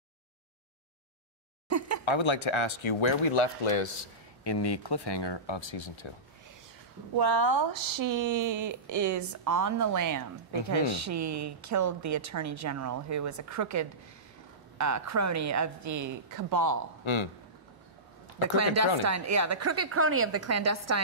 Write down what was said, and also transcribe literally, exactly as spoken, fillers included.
I would like to ask you where we left Liz in the cliffhanger of season two. Well, she is on the lam because Mm-hmm. she killed the Attorney General, who was a crooked uh, crony of the cabal. Mm. The clandestine, yeah, the crooked crony of the clandestine.